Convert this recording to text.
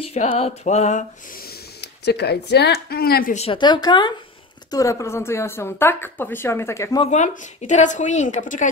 Światła. Czekajcie, najpierw światełka, które prezentują się tak, powiesiłam je tak jak mogłam. I teraz choinka, poczekajcie.